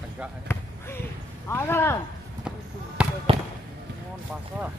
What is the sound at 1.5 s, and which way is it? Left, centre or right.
Speech, centre.